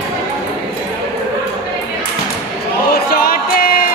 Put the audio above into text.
ओ shot.